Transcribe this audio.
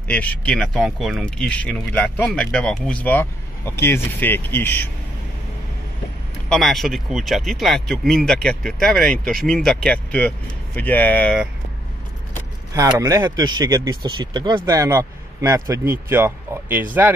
És kéne tankolnunk is, én úgy látom, meg be van húzva a kézifék is. A második kulcsát itt látjuk, mind a kettő távirányítós, mind a kettő ugye három lehetőséget biztosít a gazdának, mert hogy nyitja és zárja.